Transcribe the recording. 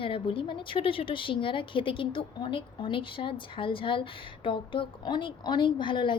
বলি, মানে ছোট ছোট সিঙ্গারা খেতে কিন্তু অনেক অনেক স্বাদ, ঝাল ঝাল টক টক, অনেক অনেক ভালো লাগে।